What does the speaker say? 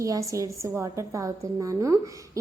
Chia seeds water తాగుతున్నాను.